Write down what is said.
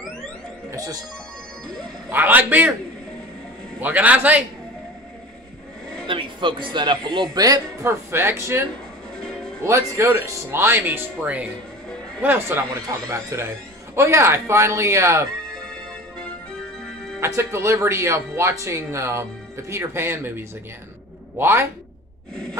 It's just, I like beer. What can I say? Let me focus that up a little bit. Perfection. Let's go to Slimey Spring. What else did I want to talk about today? Oh yeah, I finally, I took the liberty of watching the Peter Pan movies again. Why?